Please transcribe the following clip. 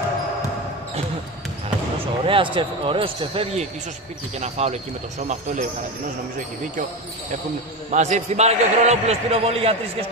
Καραντινός ωραίος ξεφεύγει, ίσως υπήρχε και ένα φάουλ εκεί με το σώμα, αυτό λέει ο Καραντινός, νομίζω έχει δίκιο. Έχουν μαζέψει την μπάλα και ο Χρονόπουλος πυροβολεί για 3 και.